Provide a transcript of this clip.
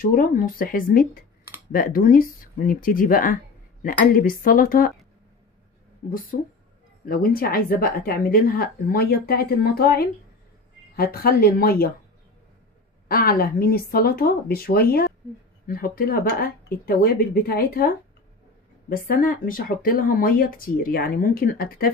شورى نص حزمة بقدونس، ونبتدي بقى نقلب السلطة. بصوا لو انت عايزة بقى تعملي لها المية بتاعت المطاعم هتخلي المية أعلى من السلطة بشوية. نحط لها بقى التوابل بتاعتها، بس أنا مش هحط لها مية كتير، يعني ممكن اكتفي.